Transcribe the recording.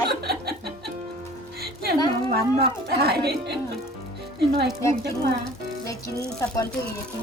ยังหวานนอกตาย นิดหน่อยกูจักว่า อยากกินสปอนเซอร์อยากกิน